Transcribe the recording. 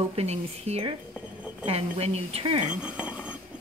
Openings here, and when you turn,